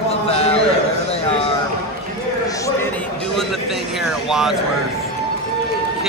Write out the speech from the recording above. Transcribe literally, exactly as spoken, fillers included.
The valley, there they are. Schmitty doing the thing here at Wadsworth.